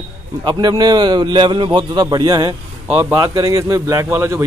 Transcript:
अपने अपने लेवल में बहुत ज़्यादा बढ़िया है। और बात करेंगे इसमें ब्लैक वाला जो।